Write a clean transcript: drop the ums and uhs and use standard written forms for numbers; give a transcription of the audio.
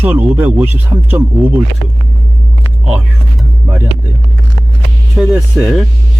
1553.5V. 어휴, 말이 안 돼요. 최대 셀.